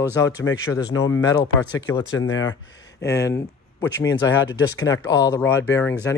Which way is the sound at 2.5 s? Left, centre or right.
Left.